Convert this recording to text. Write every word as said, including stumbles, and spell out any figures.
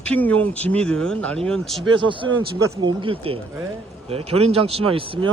캠핑용 짐이든 아니면 집에서 쓰는 짐 같은 거 옮길 때 네, 견인 장치만 있으면.